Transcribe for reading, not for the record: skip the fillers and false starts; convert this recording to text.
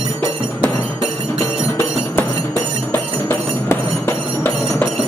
(no speech)